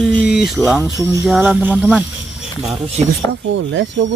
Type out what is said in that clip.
Wih, langsung jalan teman-teman. Baru si Gustavo, let's go.